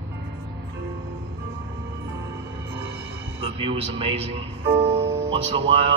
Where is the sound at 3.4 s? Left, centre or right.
Centre.